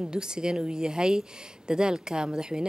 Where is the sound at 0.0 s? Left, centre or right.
Right.